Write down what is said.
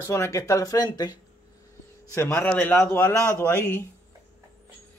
Persona que está al frente se amarra de lado a lado ahí.